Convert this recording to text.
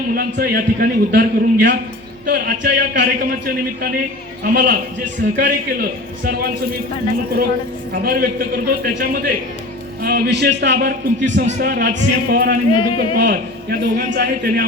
मुलांचा या ठिकाणी उद्धार करून घ्या. तर आजच्या या कार्यक्रमाच्या निमित्ताने आम्हाला जे सहकार्य केलं सर्वांचं मी मनपूर्वक आभार व्यक्त करतो. त्याच्यामध्ये विशेषतः आभार कुंती संस्था राजसिंह पवार आणि मधुकर पवार या दोघांचा आहे. त्यांनी.